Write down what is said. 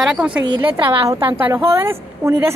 A conseguirle trabajo tanto a los jóvenes, unir.